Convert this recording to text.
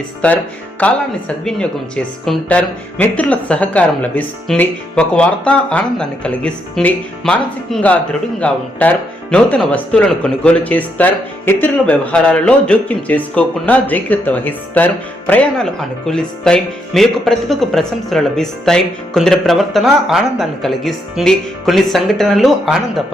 ఇస్తారు. కాలాన్ని సద్వినియోగం చేసుకుంటారు. మిత్రుల సహకారం లభిస్తుంది. ఒక వార్త ఆనందాన్ని కలిగిస్తుంది. మానసికంగా దృఢంగా ఉంటారు. నూతన వస్తువులను కొనుగోలు చేస్తారు. ఇతరుల వ్యవహారాలలో జోక్యం చేసుకోకుండా జాగ్రత్త వహిస్తారు. ప్రయాణాలు అనుకూలిస్తాయి. మీ యొక్క ప్రతిభకు ప్రశంసలు లభిస్తాయి. కొందరి ప్రవర్తన ఆనందాన్ని కలిగిస్తుంది. కొన్ని సంఘటనలు ఆనంద.